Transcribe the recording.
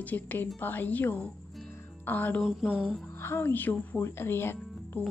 Rejected by you. I don't know how you would react to.